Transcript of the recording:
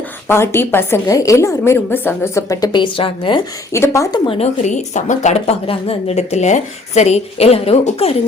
பாட்டி பசங்க எல்லாருமே ரொம்ப சந்தோஷப்பட்டு பேசுறாங்க. இதை பார்த்த மனோகரி செம கடுப்பாகிறாங்க அந்த இடத்துல. சரி எல்லாரும் உட்காருங்க.